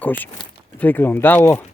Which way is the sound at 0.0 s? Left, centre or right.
Centre.